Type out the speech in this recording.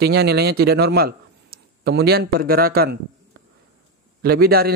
Artinya nilainya tidak normal. Kemudian pergerakan lebih dari